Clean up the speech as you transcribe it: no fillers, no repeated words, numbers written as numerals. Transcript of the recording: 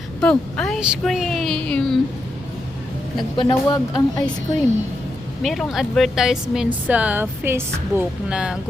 Pow, ice cream! Nagpanawag ang ice cream. Merong advertisement sa Facebook na.